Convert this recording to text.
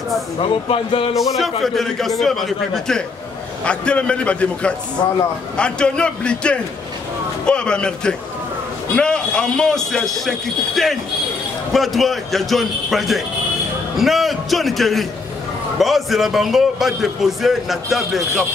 Chef ya délégation ya barépublicain atelemeli badémocrate. Antonio Blinken oyo ya baaméricain na Amos Shekiten, bras droit ya John Biden, na John Kerry, baozela bango badepose na table.